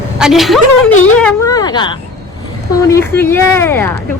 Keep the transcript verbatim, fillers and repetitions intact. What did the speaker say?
อันนี้ มุมนี้แย่มากอ่ะ มุมนี้คือแย่อ่ะทุก